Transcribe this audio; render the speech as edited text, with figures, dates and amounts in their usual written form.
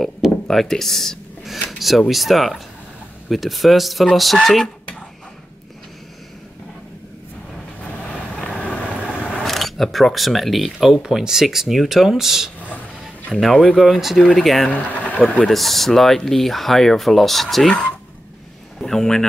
Like this. So we start with the first velocity, approximately 0.6 newtons. And now we're going to do it again, but with a slightly higher velocity. And when